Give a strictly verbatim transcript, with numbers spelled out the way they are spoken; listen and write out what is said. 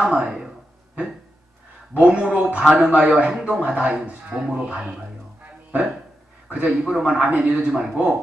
샤마예요. 예? 몸으로 반응하여 행동하다. 몸으로 반응하여. 예? 그저 입으로만 아멘 이러지 말고.